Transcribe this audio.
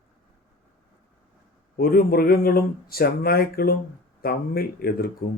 ഒരു മൃഗങ്ങളും ചെന്നായ്ക്കളും തമ്മിൽ എതിർക്കും.